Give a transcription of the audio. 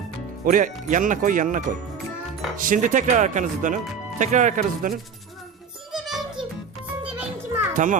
Oraya yanına koy, yanına koy. Şimdi tekrar arkanızı dönün. Tekrar arkanızı dönün. Şimdi benimki. Şimdi benimki. Tamam.